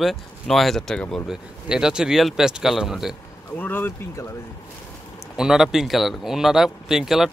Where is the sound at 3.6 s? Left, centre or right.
Left.